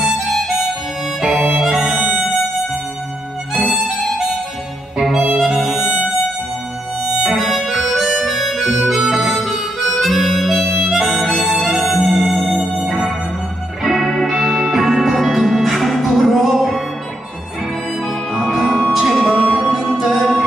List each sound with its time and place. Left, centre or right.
0.0 s harmonica: centre
1.3 s music: centre
1.6 s music: centre
2.0 s music: right
3.6 s music: centre
7.3 s harmonica: centre
10.6 s harmonica: centre
10.9 s harmonica: centre
13.8 s music: centre
18.3 s music: centre
19.2 s music: centre
19.5 s music: centre